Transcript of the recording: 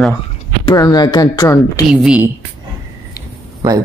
No, I can't turn TV. Like.